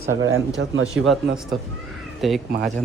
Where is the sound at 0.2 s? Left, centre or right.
Right.